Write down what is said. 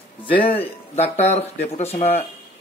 Je doctor deputation.